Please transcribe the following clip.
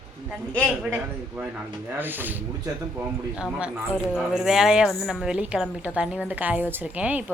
ஏய் விடு. வேலை இருக்கு, நாளைக்கு வேலை பண்ணி முடிச்சா தான் போக முடியும். ஆமாம், ஒரு வேலையாக வந்து நம்ம வெளியே கிளம்பிட்டோம். தண்ணி வந்து காய வச்சுருக்கேன் இப்போ.